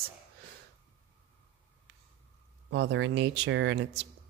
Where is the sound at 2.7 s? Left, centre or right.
Right.